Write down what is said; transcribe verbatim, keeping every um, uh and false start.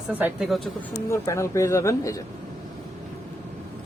Side থেকে হচ্ছে খুব সুন্দর প্যানেল পেয়ে যাবেন। এই যে।